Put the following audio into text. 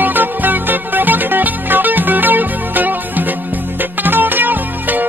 (no speech)